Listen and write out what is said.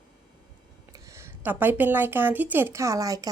ต่อไปเป็นรายการที่ 7 ค่ะราย